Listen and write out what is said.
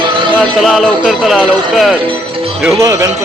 चला, चला लवकर, चला लवकर. हे बघ गणपती.